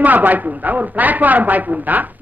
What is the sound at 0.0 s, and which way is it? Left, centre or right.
A woman's voice, right.